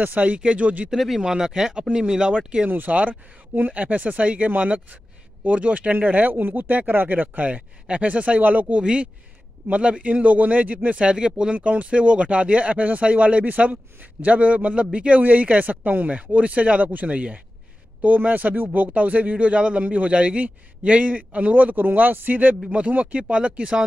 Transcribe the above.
FSSAI के जो जितने भी मानक हैं अपनी मिलावट के अनुसार उन FSSAI के मानक और जो स्टैंडर्ड है उनको तय करा के रखा है। FSSAI वालों को भी मतलब इन लोगों ने जितने शहद के पोलन काउंट थे वो घटा दिया। FSSAI वाले भी सब जब मतलब बिके हुए ही कह सकता हूँ मैं, और इससे ज़्यादा कुछ नहीं है। तो मैं सभी उपभोक्ताओं से, वीडियो ज़्यादा लंबी हो जाएगी, यही अनुरोध करूँगा, सीधे मधुमक्खी पालक किसान।